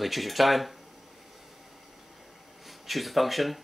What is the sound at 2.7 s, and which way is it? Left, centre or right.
Speech, centre.